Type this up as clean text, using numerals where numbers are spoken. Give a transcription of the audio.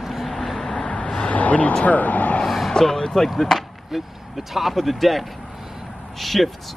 When you turn. So it's like the top of the deck shifts.